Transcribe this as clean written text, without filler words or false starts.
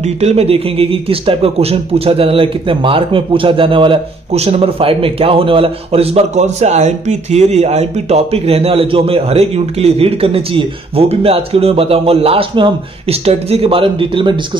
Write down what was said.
Detail में देखेंगे कि किस टाइप का क्वेश्चन पूछा जाने वाला है, कितने मार्क में पूछा जाने वाला है, क्वेश्चन नंबर 5 में क्या होने वाला है और इस बार कौन से IMP theory, IMP topic रहने वाले जो हमें हर एक यूनिट के लिए रीड करने चाहिए, वो भी मैं आज के वीडियो में बताऊंगा। लास्ट में हम स्ट्रेटजी के बारे में डिटेल में डिस्कस।